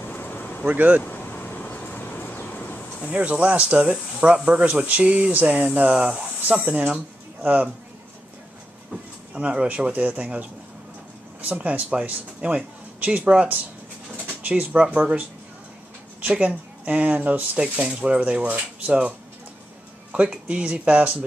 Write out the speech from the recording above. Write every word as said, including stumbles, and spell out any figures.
We're good. And here's the last of it. Brat burgers with cheese and uh, something in them. Um, I'm not really sure what the other thing was. Some kind of spice. Anyway, cheese brats, cheese brat burgers, chicken, and those steak things, whatever they were. So, quick, easy, fast, and